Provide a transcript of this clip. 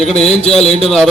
ఇక్కడ ఏం చేయాలి ఏంటని.